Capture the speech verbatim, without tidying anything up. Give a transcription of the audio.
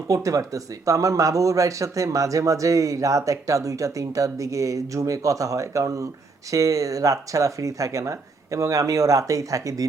করতে পারতেছি। তো আমার মাহবুবুর ভাইয়ের সাথে মাঝে মাঝেই রাত একটা, দুইটা, তিনটার দিকে জুমে কথা হয়, কারণ সে রাত ছাড়া ফ্রি থাকে না এবং আমিও রাতেই থাকি, দিন।